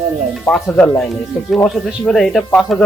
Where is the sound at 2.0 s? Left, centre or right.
Centre.